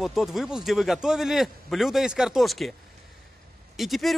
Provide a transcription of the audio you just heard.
Вот тот выпуск, где вы готовили блюдо из картошки. И теперь